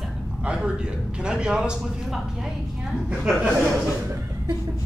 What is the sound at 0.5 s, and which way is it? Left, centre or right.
A man's voice, centre.